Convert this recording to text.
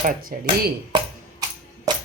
పచ్చడి.